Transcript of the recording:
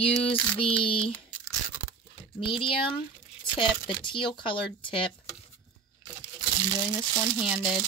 Use the medium tip, the teal colored tip. I'm doing this one-handed.